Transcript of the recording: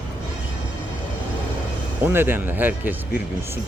O nedenle herkes bir gün su